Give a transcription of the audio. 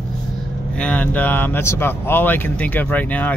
And that's about all I can think of right now.